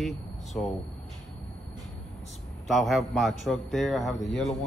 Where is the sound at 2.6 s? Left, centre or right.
Centre.